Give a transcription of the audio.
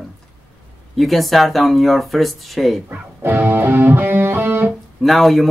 You can start on your first shape. Now you